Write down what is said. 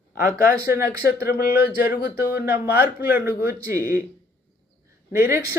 ఆకాశ నక్షత్రములలో జరుగుతూ ఉన్న మార్పులను గూర్చి నిరీక్ష.